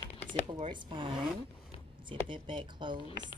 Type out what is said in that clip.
Zipper works fine. Zip that back closed.